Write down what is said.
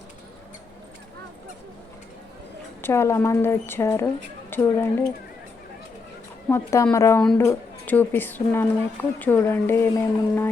చాలామంది వచ్చారు చూడండి. మొత్తం రౌండ్ చూపిస్తున్నాను మీకు, చూడండి ఏమేమి ఉన్నాయి.